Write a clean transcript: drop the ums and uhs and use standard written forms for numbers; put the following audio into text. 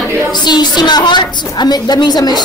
See, you see my heart? That means I'm in.